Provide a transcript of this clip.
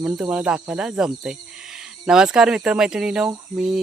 म्हणून तुम्हाला दाखवायला जमतंय. नमस्कार मित्रमैत्रिणींनो, मी.